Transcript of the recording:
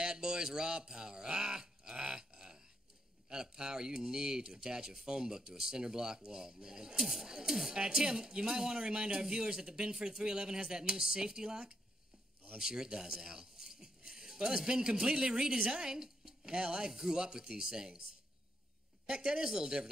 Bad boy's raw power. Ah, ah, ah. Kind of power you need to attach a phone book to a cinder block wall, man. Tim, you might want to remind our viewers that the Binford 311 has that new safety lock. Oh, I'm sure it does, Al. Well, it's been completely redesigned. Al, I grew up with these things. Heck, that is a little different.